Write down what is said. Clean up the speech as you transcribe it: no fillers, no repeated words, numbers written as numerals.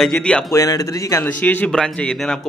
यदि आपको NIT Trichy के अंदर CSE branch चाहिए, then आपको।